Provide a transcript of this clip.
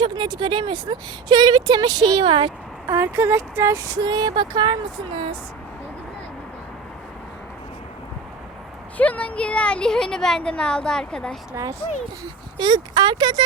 Çok net göremiyorsunuz. Şöyle bir tema şeyi var. Arkadaşlar, şuraya bakar mısınız? Şunun güzelliği beni benden aldı arkadaşlar. Arkadaşlar.